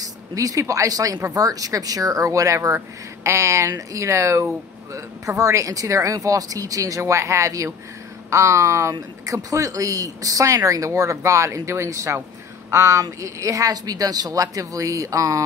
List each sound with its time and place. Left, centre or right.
0.0 s speech: right